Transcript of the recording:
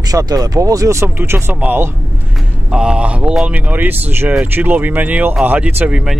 Přátelé, povozil som tu, čo som mal, a volal mi Norris, že čidlo vymenil a hadice vymenil.